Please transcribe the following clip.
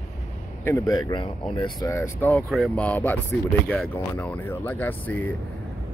In the background on that side, Stonecrest Mall. About to see what they got going on here. Like I said,